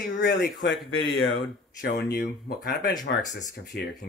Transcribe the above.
Really quick video showing you what kind of benchmarks this computer can